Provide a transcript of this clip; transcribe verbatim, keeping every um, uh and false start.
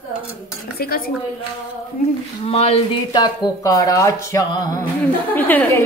Así casi. Maldita cucaracha. Que